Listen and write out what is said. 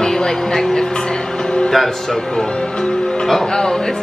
Be like magnificent. That is so cool. Oh. Oh, this